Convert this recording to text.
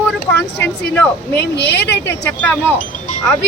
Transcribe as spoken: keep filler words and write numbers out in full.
కాన్స్టిట్యున్సీలో మేము ఏదైతే చెప్పామో అవి.